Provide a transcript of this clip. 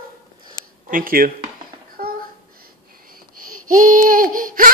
Thank you.